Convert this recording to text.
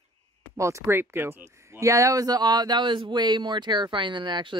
Well, it's grape goo. Wow. Yeah, that was way more terrifying than it actually.